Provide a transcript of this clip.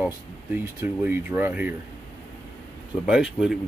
These two leads right here. So basically it would